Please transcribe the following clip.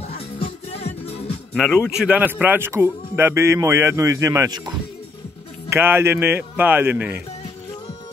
Naruči danas pračku da bi imao jednu iz Njemačku. Kaljene, paljene.